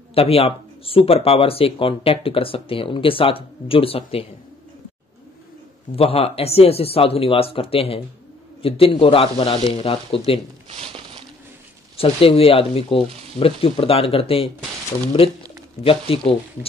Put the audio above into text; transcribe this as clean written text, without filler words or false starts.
तभी आप super power से कांटेक्ट कर सकते हैं, उनके साथ जुड़ सकते हैं। वहां ऐसे ऐसे साधु निवास करते हैं जो दिन को रात बना दे, रात को दिन। चलते हुए आदमी को मृत्यु प्रदान करते हैं और मृत व्यक्ति को।